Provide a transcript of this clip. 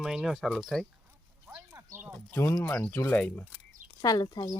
મહિનો ચાલુ થાય, જૂનમાં ને જુલાઈમાં. ચાલુ થાય.